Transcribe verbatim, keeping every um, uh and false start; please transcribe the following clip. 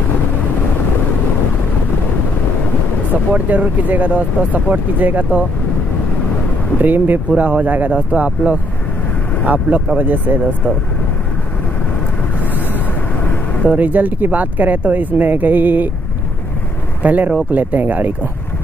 Support ज़रूर कीजिएगा दोस्तों, सपोर्ट कीजिएगा तो ड्रीम भी पूरा हो जाएगा दोस्तों, आप लोग आप लोग का वजह से दोस्तों। तो रिजल्ट की बात करें तो इसमें गई, पहले रोक लेते हैं गाड़ी को।